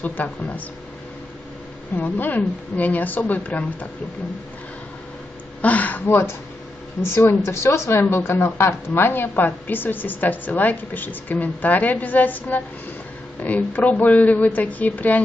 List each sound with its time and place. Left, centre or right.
0.0 s speech: left
2.0 s speech: left
5.6 s speech: left
6.0 s speech: left